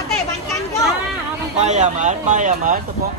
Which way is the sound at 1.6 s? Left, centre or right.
Right.